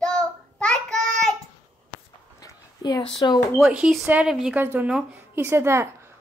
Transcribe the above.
So, bye guys. Yeah, so what he said, if you guys don't know, he said that.